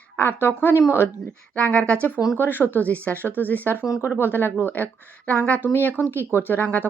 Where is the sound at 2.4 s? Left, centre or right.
Left.